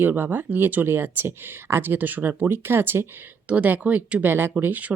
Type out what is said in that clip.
ওর বাবা নিয়ে চলে যাচ্ছে। আজকে তো সোনার পরীক্ষা আছে। তো দেখো একটু বেলা করে।